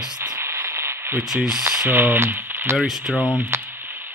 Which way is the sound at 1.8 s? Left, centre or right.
Right.